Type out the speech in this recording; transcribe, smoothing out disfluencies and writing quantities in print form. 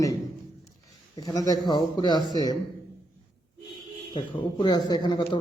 নেই। এখানে দেখো উপরে আছে, দেখো উপরে আছে এখানে কত?